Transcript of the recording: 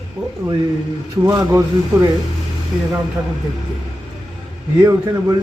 ওই চুয়া গজপুরে রাম ঠাকুর দেখতে গিয়ে ওইখানে বলে।